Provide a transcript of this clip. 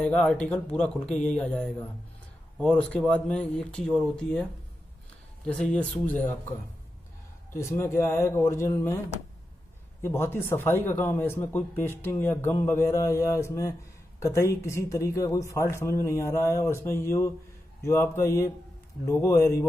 Article पूरा खुल के यही आ जाएगा। और उसके बाद में एक चीज़ और होती है, जैसे ये शूज़ है आपका, तो इसमें क्या है कि ओरिजिनल में ये बहुत ही सफाई का काम है, इसमें कोई पेस्टिंग या गम वगैरह या इसमें कतई किसी तरीके का कोई फॉल्ट समझ में नहीं आ रहा है। और इसमें ये जो आपका ये लोगो है।